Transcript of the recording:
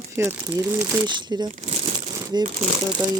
Fiyatı 25 lira. Ve burada da